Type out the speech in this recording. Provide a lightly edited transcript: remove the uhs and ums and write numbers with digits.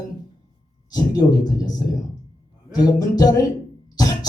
7개월이 걸렸어요. 제가 문자를.